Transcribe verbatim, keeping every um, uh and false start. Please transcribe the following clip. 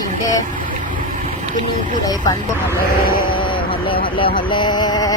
แก คือมือผู้ใดฝันบ่ฮอดแล้วฮอดแล้วฮอดแล้วฮอดแล้